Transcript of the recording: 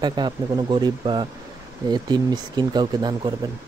টাকা আপনি কোনো গরিব বা এতিম মিসকিন কাউকে দান করবেন।